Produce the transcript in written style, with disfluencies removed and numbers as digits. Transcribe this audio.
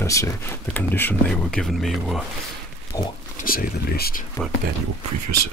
I say, the condition they were given me were poor, to say the least, but then your previous